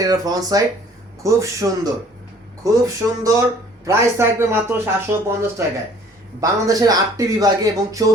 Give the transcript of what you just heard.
এটা front side খুব সুন্দর, খুব সুন্দর। প্রাইস থাকবে মাত্র 750 টাকায়। বাংলাদেশের 8টি বিভাগে এবং